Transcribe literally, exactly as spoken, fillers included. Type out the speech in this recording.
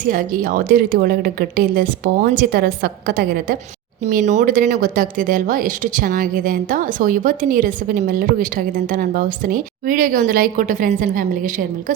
ಆಗಿ ಯಾವುದೇ ರೀತಿ ಒಳಗಡೆ ಗಟ್ಟಿ ಇಲ್ಲದೆ ಸ್ಪಾಂಜಿ ಥರ ಸಖತ್ತಾಗಿರುತ್ತೆ. ನಿಮಗೆ ನೋಡಿದ್ರೇ ಗೊತ್ತಾಗ್ತಿದೆ ಅಲ್ವಾ ಎಷ್ಟು ಚೆನ್ನಾಗಿದೆ ಅಂತ. ಸೊ ಇವತ್ತಿನ ಈ ರೆಸಿಪಿ ನಿಮ್ಮೆಲ್ಲರಿಗೂ ಇಷ್ಟ ಆಗಿದೆ ಅಂತ ನಾನು ಭಾವಿಸ್ತೀನಿ. ವಿಡಿಯೋಗೆ ಒಂದು ಲೈಕ್ ಕೊಟ್ಟು ಫ್ರೆಂಡ್ಸ್ ಆ್ಯಂಡ್ ಫ್ಯಾಮಿಲಿಗೆ ಶೇರ್ ಮೂಲಕ.